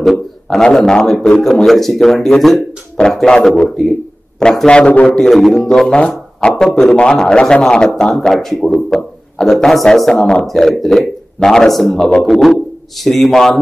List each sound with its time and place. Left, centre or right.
0.0 s a man's voice: centre
4.6 s a man's voice: centre
5.1 s a man's voice: centre